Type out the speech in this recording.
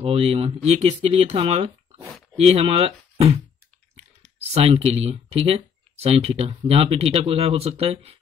और A1। ये किसके लिए था हमारा, ये हमारा साइन के लिए, ठीक है, साइन थीटा, जहाँ पे थीटा को क्या हो सकता है?